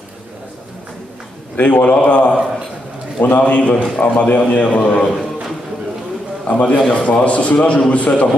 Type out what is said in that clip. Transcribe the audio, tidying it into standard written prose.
Et voilà, ben, on arrive à ma dernière phrase. Sur cela, je vous souhaite un bon